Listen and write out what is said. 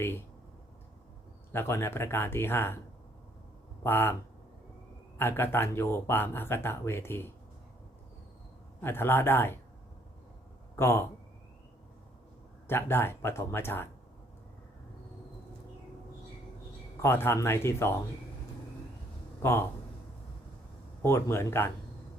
แล้วก็ในประการที่ 5 ความ อกตัญญูความอกตเวที อัทละได้ ก็ จะได้ปฐมฌาน ข้อธรรมในที่สอง ก็ พูดเหมือนกัน